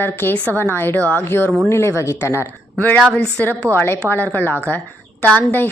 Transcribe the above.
கேசவ நாயுடு ஆகியோர் முன்னிலை வகித்தனர். விழாவில் சிறப்பு அழைப்பாளர்களாக தந்தை.